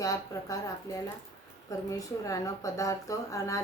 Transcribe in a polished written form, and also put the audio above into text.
चार प्रकार आपल्याला परमेश्वरानं पदार्थ.